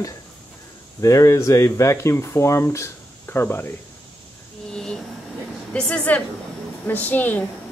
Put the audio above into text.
There is a vacuum formed car body. This is a machine.